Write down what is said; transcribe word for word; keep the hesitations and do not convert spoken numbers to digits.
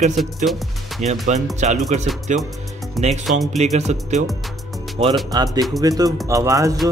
कर सकते हो या बंद चालू कर सकते हो, next song play कर सकते हो। और आप देखोगे तो आवाज़ जो।